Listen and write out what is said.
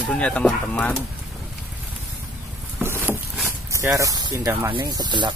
Ya teman-teman, biar pindah maning sebelah.